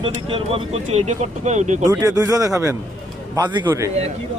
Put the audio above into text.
দুইটা দুইজনে খাবেন ভাজি করে।